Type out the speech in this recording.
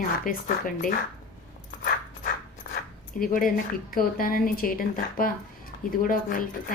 ఆపేసుకోకండి. ఇది కూడా ఏదైనా క్లిక్ అవుతానని చేయడం తప్ప, ఇది కూడా ఒకవేళ.